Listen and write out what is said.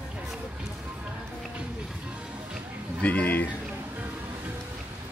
The